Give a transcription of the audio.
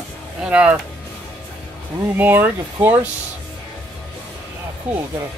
And our Rue Morgue, of course. Cool, got a